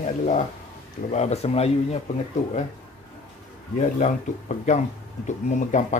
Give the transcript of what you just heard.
Adalah, kalau bahasa Melayunya, pengetuk. Dia adalah untuk pegang, untuk memegang.